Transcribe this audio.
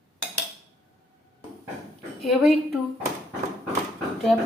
এবার একটু ট্যাপ।